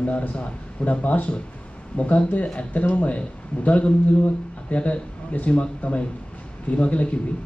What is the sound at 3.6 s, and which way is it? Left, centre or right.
Speech, left.